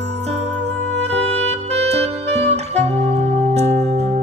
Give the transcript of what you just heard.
(no speech)